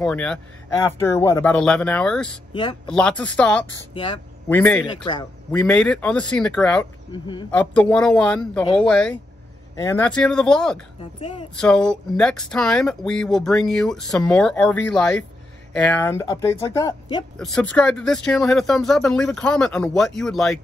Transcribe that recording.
California after what, about 11 hours? Yep. Lots of stops. Yep. We made it. Scenic route. We made it on the scenic route, up the 101 the whole way. And that's the end of the vlog. That's it. So next time we will bring you some more RV life and updates like that. Yep. Subscribe to this channel, hit a thumbs up, and leave a comment on what you would like.